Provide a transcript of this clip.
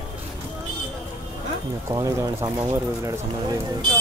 இந்த குழந்தைக்கு தேவையான சாமானும் இருக்குது, விளையாட சாமான் நிறைய இருக்குது.